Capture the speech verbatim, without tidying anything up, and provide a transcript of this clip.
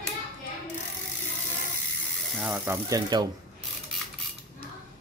Đó, hoạt động trơn tru.